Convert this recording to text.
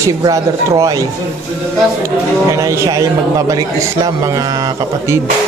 Si Brother Troy. Yan ay siya ay magbabalik Islam, mga kapatid.